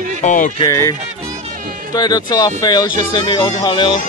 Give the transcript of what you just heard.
OK. To je docela fail, že jsem ji odhalil.